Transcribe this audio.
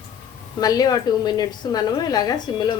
మళ్ళీ ఒక 2 మినిట్స్ మనం ఇలాగా సిమ్లో.